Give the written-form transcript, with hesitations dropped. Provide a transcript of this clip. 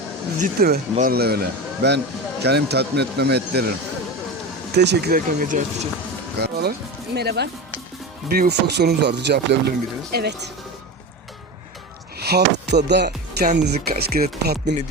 Ciddi mi? Vallahi öyle. Ben kendimi tatmin etmeme ettiririm. Teşekkürler kanka cevap için. Merhabalar. Merhaba. Bir ufak sorumuz vardı, cevaplayabilir miydiniz? Evet. Haftada kendinizi kaç kere tatmin ediyorsunuz?